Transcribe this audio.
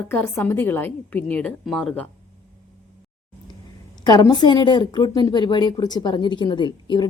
സർക്കാർ സമിതികളായി പിന്നീട് മാറുക. കർമ്മസേനയുടെ റിക്രൂട്ട്മെന്റ് പരിപാടിയെക്കുറിച്ച് പറഞ്ഞിരിക്കുന്നതിൽ ഇവരുടെ